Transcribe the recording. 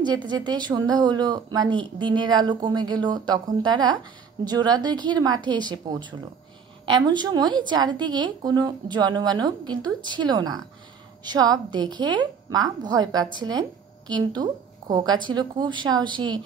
যেতে যেতে সন্ধ্যা হলো, মানে দিনের আলো কমে গেল। তখন তারা জোড়াদিঘির মাঠে এসে পৌঁছলো। এমন সময় চারিদিকে কোনো জনমানব কিন্তু ছিল না। সব দেখে মা ভয় পাচ্ছিলেন, কিন্তু খোকা ছিল খুব সাহসী।